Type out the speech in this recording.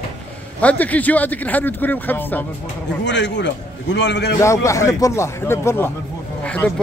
هذاك يجيو عندك الحانوت تقول لهم 15. يقولوا أنا. لا، حلف بالله، حلف بالله، حلف.